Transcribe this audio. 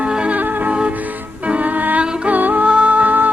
อังค